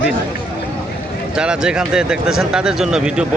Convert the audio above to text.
দিন। যারা যেখান থেকে দেখতেছেন তাদের জন্য ভিডিও।